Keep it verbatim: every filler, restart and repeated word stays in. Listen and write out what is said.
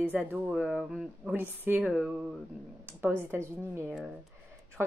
ados euh, au lycée, euh, pas aux États-Unis, mais euh, je crois.